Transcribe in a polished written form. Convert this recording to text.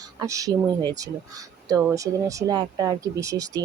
আর সিমুই হয়েছিল। তো সেদিনে ছিল একটা আর কি বিশেষ দিন।